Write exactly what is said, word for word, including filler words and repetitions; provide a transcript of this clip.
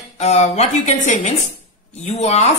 Uh, what you can say means u of.